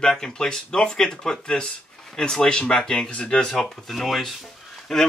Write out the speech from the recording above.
Back in place. Don't forget to put this insulation back in because it does help with the noise. And then